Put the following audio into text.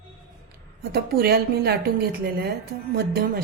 आता पुऱ्या मी लाटून घेतलेल्या आहेत मध्यम.